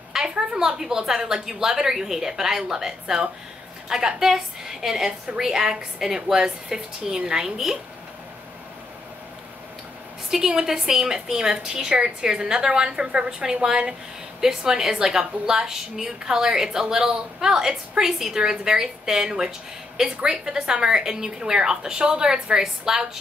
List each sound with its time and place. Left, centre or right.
0.1 s a woman's voice: centre
10.3 s a woman's voice: centre